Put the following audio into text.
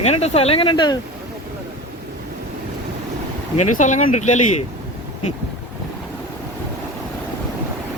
എങ്ങനെയുണ്ട് സ്ഥലം? എങ്ങനെയുണ്ട്? ഇങ്ങനെ ഒരു സ്ഥലം കണ്ടിട്ടില്ലല്ലേ?